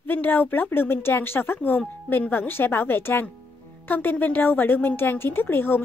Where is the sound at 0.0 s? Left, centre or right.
Left.